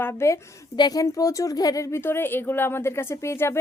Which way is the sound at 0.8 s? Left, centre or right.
Left.